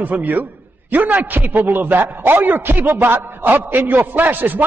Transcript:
From you. You're not capable of that. All you're capable of in your flesh is one.